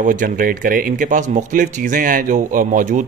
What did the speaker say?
वो जनरेट करे। इनके पास मुख्तलिफ चीज़ें हैं जो मौजूद।